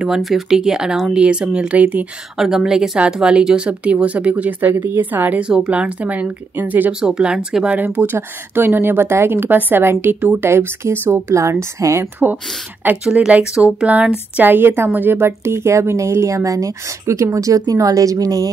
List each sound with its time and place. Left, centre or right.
0.0 s speech: centre
2.3 s speech: centre; by 6.9 s right
6.9 s speech: centre
7.8 s a woman's voice: right
13.0 s a woman's voice: centre; by 18.5 s right